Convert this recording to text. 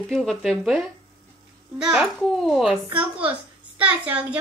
Купил в АТБ Да. Кокос. Кокос. Кстати, а где